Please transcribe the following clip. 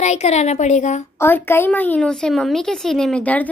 कराना पड़ेगा। और कई महीनों से मम्मी के सीने में दर्द।